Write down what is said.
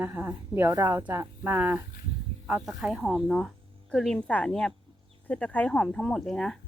นะคะ เดี๋ยวเราจะมา เอาตะไคร้หอมเนาะคือริมสระเนี่ย คือตะไคร้หอมทั้งหมดเลยนะ